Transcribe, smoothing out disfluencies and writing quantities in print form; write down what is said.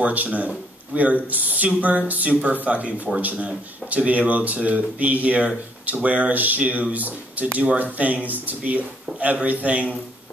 Fortunate. We are super, super fucking fortunate to be able to be here, to wear our shoes, to do our things, to be everything.